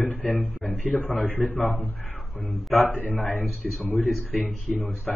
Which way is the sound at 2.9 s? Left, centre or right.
Left.